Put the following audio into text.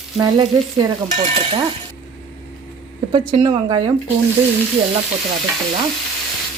மிளகு சீரகம் போட்டிருக்கேன். இப்போ சின்ன வெங்காயம், பூண்டு, இஞ்சி எல்லாம் போட்டு வதக்கிடலாம்.